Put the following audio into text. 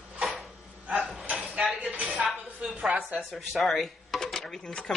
Gotta get the top of the food processor. Sorry. Everything's coming.